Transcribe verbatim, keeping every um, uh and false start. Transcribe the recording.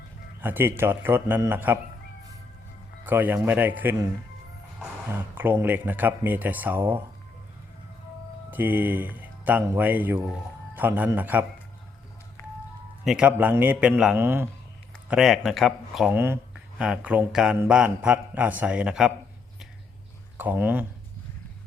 ที่จอดรถนั้นนะครับ ก็ยังไม่ได้ขึ้น โครงเหล็กนะครับ มีแต่เสา ที่ตั้งไว้อยู่เท่านั้นนะครับ นี่ครับหลังนี้เป็นหลัง แรกนะครับของ โครงการบ้านพักอาศัยนะครับ ของ